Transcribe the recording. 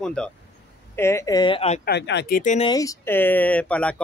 Aquí tenéis para la